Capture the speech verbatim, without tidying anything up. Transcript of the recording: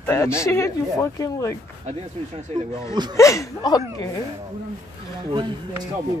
That shit, you fucking like. I think that's what he's trying to say, that we're all Okay. What I'm, what I'm trying to say.